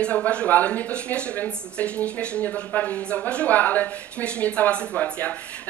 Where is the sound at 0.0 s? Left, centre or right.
Centre.